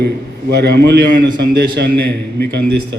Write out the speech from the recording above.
వారి అమూల్యమైన సందేశాన్ని మీకు అందిస్తారు.